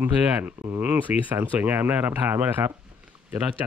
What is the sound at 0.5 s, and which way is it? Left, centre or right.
Speech, right.